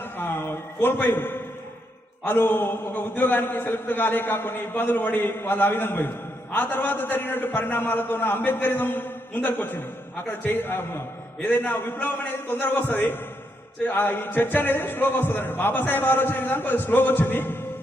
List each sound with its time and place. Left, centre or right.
0.0 s a man's voice: left